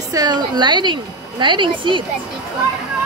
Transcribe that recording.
Sell lighting seat.